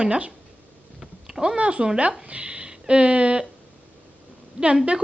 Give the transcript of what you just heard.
Oynar. Ondan sonra yani.